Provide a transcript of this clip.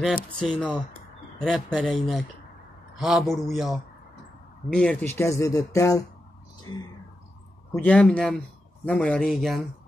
Rapszéna rappereinek háborúja miért is kezdődött el? Ugye Eminem nem olyan régen.